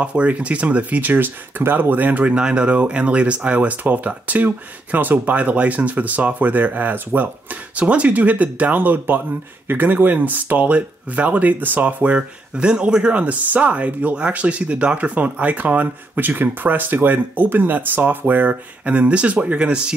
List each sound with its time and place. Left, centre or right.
0.0 s speech: right
12.0 s speech: right